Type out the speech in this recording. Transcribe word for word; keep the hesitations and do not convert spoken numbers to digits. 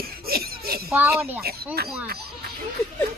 Kwa wo dea nko a.